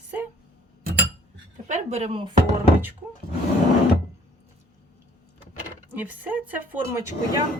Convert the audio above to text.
Все. Тепер беремо формочку. І все це формочку я